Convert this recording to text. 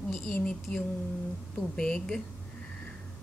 Iinit yung tubig.